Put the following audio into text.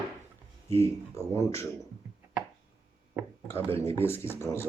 i połączył kabel niebieski z brązowym.